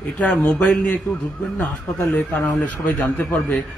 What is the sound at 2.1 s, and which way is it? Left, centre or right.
A man's voice, left.